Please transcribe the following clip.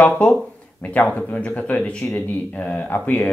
Gioco, mettiamo che il primo giocatore decide di aprire.